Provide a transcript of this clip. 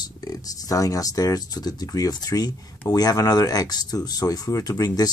It's telling us there to the degree of 3, but we have another x too. So if we were to bring this